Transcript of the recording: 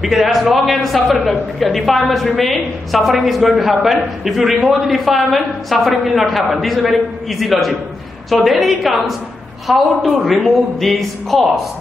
Because as long as the defilements remain, suffering is going to happen. If you remove the defilement, suffering will not happen. This is a very easy logic. So then he comes, how to remove these cause.